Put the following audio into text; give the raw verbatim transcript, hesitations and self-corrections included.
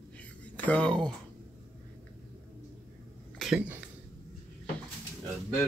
Here we go. Okay.